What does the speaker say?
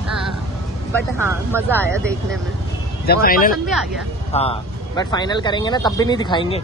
हाँ, बट हाँ मजा आया देखने में। जब फाइनल हाँ, और पसंद भी आ गया। बट फाइनल करेंगे ना तब भी नहीं दिखाएंगे।